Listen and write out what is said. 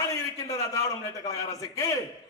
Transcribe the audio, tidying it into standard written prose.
இருக்கின்றதா திராவிட முன்னேற்ற கழக அரசுக்கு?